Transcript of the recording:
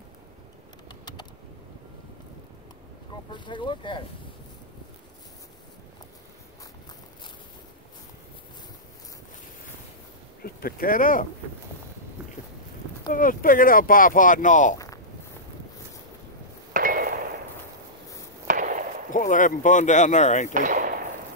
Let's go up here and take a look at it. Just pick that up. Let's pick it up, bipod and all. Boy, they're having fun down there, ain't they?